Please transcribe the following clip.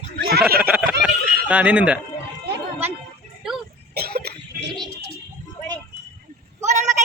ಹಾ, ನಿನ್ನಿಂದ. 1, 2, 3, 4.